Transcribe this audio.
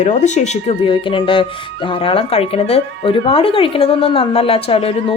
പ്രതിരോധ ശേഷിക്ക് ഉപയോഗിക്കുന്നുണ്ട്. ധാരാളം കഴിക്കണത്, ഒരുപാട് കഴിക്കണതൊന്നും നന്നല്ല. ചിലൊരു.